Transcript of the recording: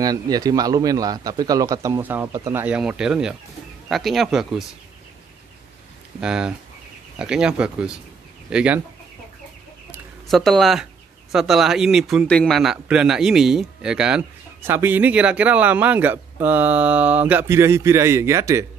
Ya dimaklumin lah. Tapi kalau ketemu sama peternak yang modern ya kakinya bagus. Nah, kakinya bagus, ya kan? Setelah ini bunting manak beranak ini, ya kan? Sapi ini kira-kira lama nggak birahi-birahi, ya deh.